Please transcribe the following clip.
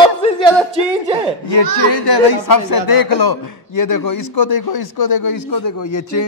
सबसे ज्यादा चेंज है। ये चेंज है भाई सबसे, देख लो, ये देखो, इसको देखो, इसको देखो, इसको देखो, ये चेंज।